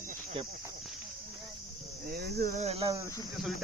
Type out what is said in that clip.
இது எல்லா விஷயத்தையும் சொல்லிட்டு.